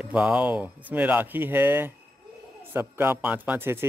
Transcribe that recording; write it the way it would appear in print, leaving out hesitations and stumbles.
वाह, इसमें राखी है सबका 5-5 6-6।